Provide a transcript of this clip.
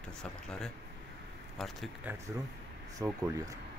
Sabahları artık Erzurum soğuk oluyor.